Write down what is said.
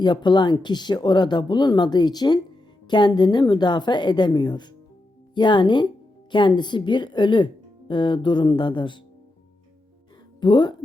Yapılan kişi orada bulunmadığı için kendini müdafaa edemiyor. Yani kendisi bir ölü durumdadır. Bu.